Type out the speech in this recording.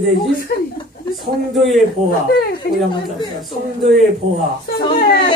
되지? 성도의 보화. 우리 한번 따라합시다. 성도의 보화.